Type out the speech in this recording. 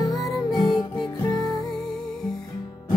Make me cry.